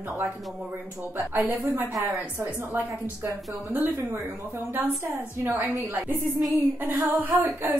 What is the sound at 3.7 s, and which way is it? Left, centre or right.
A woman's voice, right.